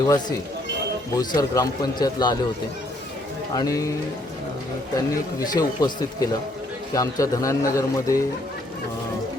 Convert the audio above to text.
रहिवासी बोईसर ग्रामपंचायतला आले होते आणि त्यांनी एक विषय उपस्थित केला की आमच्या धनानगरमध्ये.